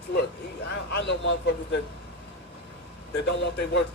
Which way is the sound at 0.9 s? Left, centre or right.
Left.